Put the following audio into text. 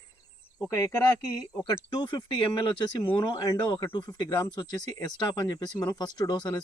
ఒక ఎకరాకి ఒక 250 ml వచ్చేసి మోనో అండ్ ఒక 250 గ్రామ్స్ వచ్చేసి ఎస్టాప్ అని చెప్పేసి మనం ఫస్ట్ డోస్ అనేది.